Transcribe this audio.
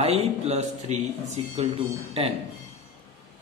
Y plus 3 is equal to 10.